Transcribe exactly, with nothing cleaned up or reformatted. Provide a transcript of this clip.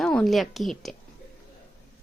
Only ಅಕ್ಕಿ ಹಿಟ್ಟೆ.